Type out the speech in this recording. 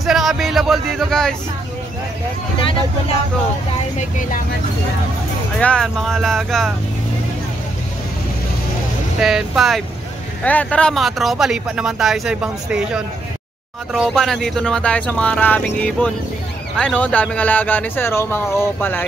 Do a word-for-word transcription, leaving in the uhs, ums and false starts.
Silang available dito, guys. Hinanap ko lang Ito. Dahil may kailangan sila. Ayan, mga alaga. ten five. Ayan, tara mga tropa, lipat naman tayo sa ibang station. Mga tropa, nandito naman tayo sa mga raming ibon. Ayun oh, daming alaga ni sir, oh, mga opaline.